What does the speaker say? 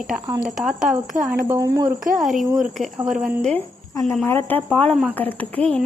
அந்த தாத்தாவுக்கு அனுபவமும் இருக்குது, அறிவும் இருக்குது. அவர் வந்து அந்த மரத்தை பாலமாக்கிறதுக்கு என்ன